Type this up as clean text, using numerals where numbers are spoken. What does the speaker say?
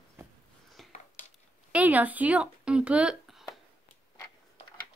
Et bien sûr, on peut